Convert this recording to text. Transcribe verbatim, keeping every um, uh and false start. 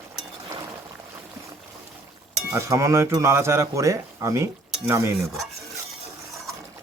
আর সামান্য একটু নাড়াচাড়া করে আমি নামিয়ে নেব।